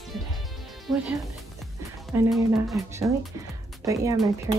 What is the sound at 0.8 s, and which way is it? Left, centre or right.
Speech, centre.